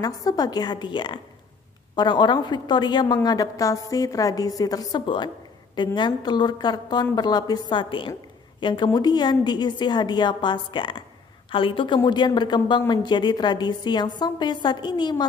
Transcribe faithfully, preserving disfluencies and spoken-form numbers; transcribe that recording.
Sebagai hadiah. Orang-orang Victoria mengadaptasi tradisi tersebut dengan telur karton berlapis satin yang kemudian diisi hadiah Paskah. Hal itu kemudian berkembang menjadi tradisi yang sampai saat ini.